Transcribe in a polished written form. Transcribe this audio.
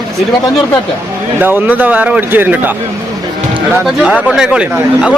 25 റുപ്യ. ഇതാ ഒന്നിതാ വേറെ മേടിച്ചു വരുന്നുട്ടാ. അതാ കൊണ്ടേക്കോളി. അത്.